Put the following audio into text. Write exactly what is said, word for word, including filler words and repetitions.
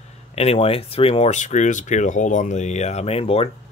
Anyway, three more screws appear to hold on the uh, main board.